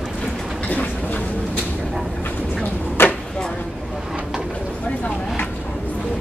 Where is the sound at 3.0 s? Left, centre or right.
Left.